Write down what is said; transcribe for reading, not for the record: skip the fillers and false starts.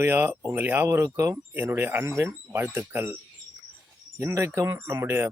உங்கள் யாவருக்கும் என்னுடைய அன்பின் வாழ்த்துக்கள். இன்றைக்கும் நம்முடைய